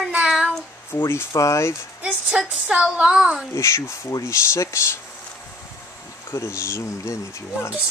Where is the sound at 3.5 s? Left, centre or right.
Left.